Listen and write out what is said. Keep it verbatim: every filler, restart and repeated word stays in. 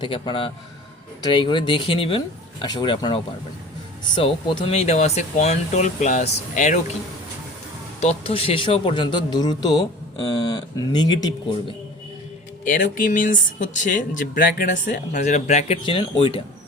থেকে আপনারা ট্রাই করে দেখে নেবেন, আশা করি আপনারাও পারবেন। সো প্রথমেই দেওয়া আছে control plus arrow কি, তথ্য শেষ হওয়া পর্যন্ত দ্রুত নেগেটিভ করবে। অ্যারো কি মিন্স হচ্ছে যে ব্র্যাকেট আছে, আপনারা যারা ব্র্যাকেট চেনেন ওইটা।